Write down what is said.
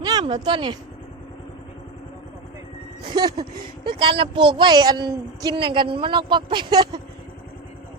งามเหรอตัวเนี่ย คือการน่ะปลูกไว้อันกินนั่นกันมันนอกปอกไป